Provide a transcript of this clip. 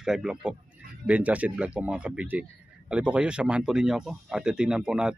Subscribe lang po. Ben Jasit Vlog po mga ka-BJ. Alin po kayo, samahan po ninyo ako at titingnan po natin.